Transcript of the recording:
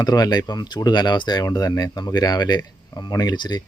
മാത്രമല്ല, ഇപ്പം ചൂട് കാലാവസ്ഥ ആയതുകൊണ്ട് തന്നെ നമുക്ക് രാവിലെ മോർണിംഗിൽ ഇച്ചിരി.